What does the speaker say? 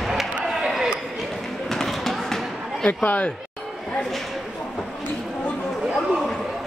Eckball.